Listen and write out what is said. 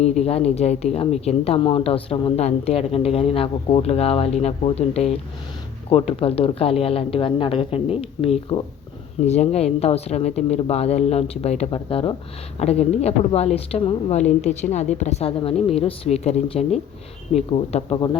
నీతిగా నిజాయితీగా మీకు ఎంత అమౌంట్ అవసరం ఉందో అంతే అడగండి. కానీ నాకు కోట్లు కావాలి, నాకు పోతుంటే కోటి రూపాయలు దొరకాలి అలాంటివన్నీ అడగకండి. మీకు నిజంగా ఎంత అవసరమైతే మీరు బాధల్లోంచి బయటపడతారో అడగండి. అప్పుడు వాళ్ళ ఇష్టము, వాళ్ళు ఎంత ఇచ్చినా అదే ప్రసాదం అని మీరు స్వీకరించండి. మీకు తప్పకుండా.